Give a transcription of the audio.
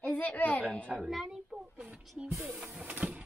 Is it really? Telly. Nanny bought me a TV.